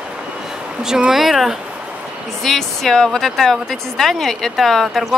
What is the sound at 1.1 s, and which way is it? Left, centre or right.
A woman's voice, centre.